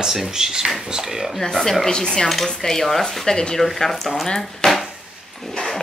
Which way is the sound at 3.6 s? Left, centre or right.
Centre.